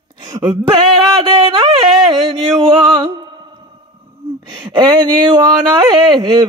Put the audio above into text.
Better than anyone, anyone I ever.